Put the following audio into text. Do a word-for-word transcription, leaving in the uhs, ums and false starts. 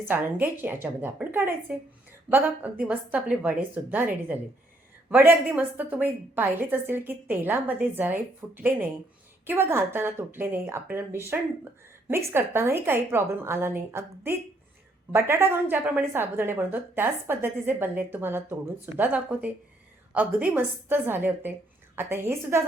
चाळण घ्यायची, याच्यामध्ये आपण काढायचे. बघा, अगदी मस्त आपले वडेसुद्धा रेडी झाले. वडे अगदी मस्त, तुम्ही पाहिलेच असेल की तेलामध्ये जराही फुटले नाही किंवा घालताना तुटले नाही. आपल्याला मिश्रण मिक्स करतानाही काही प्रॉब्लेम आला नाही. अगदी बटाटा घालून ज्याप्रमाणे साबुदाणे बनवतो त्याच पद्धतीचे बनले. तुम्हाला तोडून सुद्धा दाखवते. अगदी मस्त झाले होते. आता हे सुद्धा.